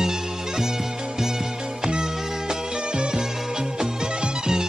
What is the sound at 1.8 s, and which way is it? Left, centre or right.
Music, right.